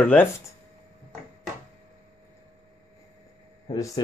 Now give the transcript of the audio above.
Left. There's still